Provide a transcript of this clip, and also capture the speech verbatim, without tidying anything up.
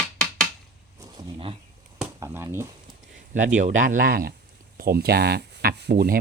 นี่นะ ประมาณนี้ แล้วเดี๋ยวด้านล่างอ่ะผมจะอัดปูนให้